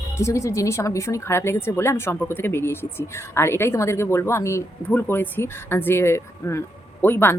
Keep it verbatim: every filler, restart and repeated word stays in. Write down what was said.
কিছু কিছু জিনিস আমার ভীষণই খারাপ লেগেছে বলে আমি সম্পর্ক থেকে বেরিয়ে এসেছি। আর এটাই তোমাদেরকে বলবো, আমি ভুল করেছি যে ওই বান্ধ।